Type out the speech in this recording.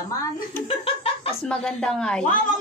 Laman. Mas maganda nga yun. Wow, ang